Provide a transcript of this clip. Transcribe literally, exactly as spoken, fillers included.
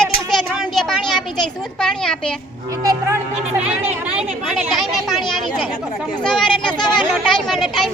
દિવસે ત્રણ દી પાણી આપી જાય, શુદ્ધ પાણી આપે અને ટાઈમે પાણી આવી જાય. સવારે એટલે સવારનો ટાઈમ એટલે ટાઈમ.